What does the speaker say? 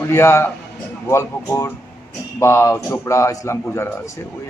পুরুলিয়া, গোয়ালপোখর বা চোপড়া, ইসলামপুর যারা আছে ওই।